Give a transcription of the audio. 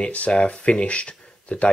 It's finished the day.